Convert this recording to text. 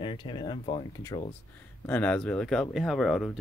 Entertainment and volume controls. And as we look up, we have our auto